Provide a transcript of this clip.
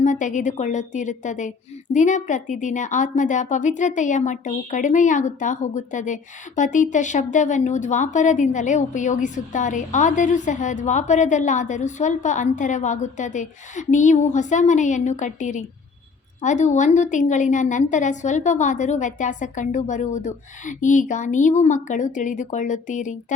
ತೆಗೆದುಕೊಳ್ಳುತ್ತಿರುತ್ತದೆ. ದಿನ ಪ್ರತಿದಿನ ಆತ್ಮದ ಪವಿತ್ರತೆಯ ಮಟ್ಟವು ಕಡಿಮೆಯಾಗುತ್ತಾ ಹೋಗುತ್ತದೆ. ಪತಿತ ಶಬ್ದವನ್ನು ದ್ವಾಪರದಿಂದಲೇ ಉಪಯೋಗಿಸುತ್ತಾರೆ. ಆದರೂ ಸಹ ದ್ವಾಪರದಲ್ಲಾದರೂ ಸ್ವಲ್ಪ ಅಂತರವಾಗುತ್ತದೆ. ನೀವು ಹೊಸ ಮನೆಯನ್ನು ಕಟ್ಟಿರಿ, ಅದು ಒಂದು ತಿಂಗಳಿನ ನಂತರ ಸ್ವಲ್ಪವಾದರೂ ವ್ಯತ್ಯಾಸ ಕಂಡು ಬರುವುದು. ಈಗ ನೀವು ಮಕ್ಕಳು ತಿಳಿದುಕೊಳ್ಳುತ್ತೀರಿ.